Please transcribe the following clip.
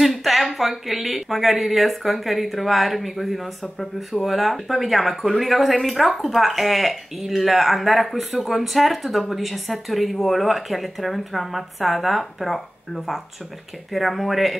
In tempo anche lì, magari riesco anche a ritrovarmi, così non sto proprio sola. E poi vediamo, ecco, l'unica cosa che mi preoccupa è il andare a questo concerto dopo 17 ore di volo, che è letteralmente una ammazzata, però lo faccio perché per amore e